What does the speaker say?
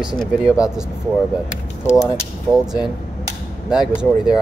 Seen a video about this before, but pull on it, folds in. Mag was already there.